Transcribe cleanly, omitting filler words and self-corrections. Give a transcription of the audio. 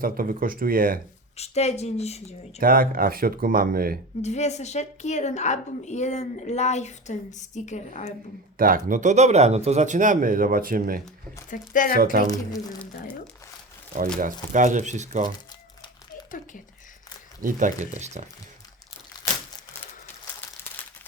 Startowy kosztuje 4,99. Tak, a w środku mamy Dwie saszetki, jeden album i jeden live ten sticker album. Tak, no to dobra, no to zaczynamy, zobaczymy. Tak te Co tam? naklejki wyglądają. Oli zaraz pokażę wszystko. I takie też. I takie też, tak.